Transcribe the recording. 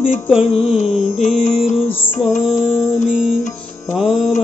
ನಂಬಿಕೊಂಡಿರು ಸ್ವಾಮಿ. ಪಾವ.